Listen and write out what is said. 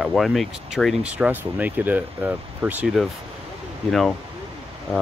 Why make trading stressful? Make it a pursuit of, you know,